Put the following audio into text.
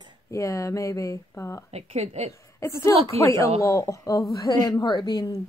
Yeah, maybe, but it could. It's still quite a lot of her to be in.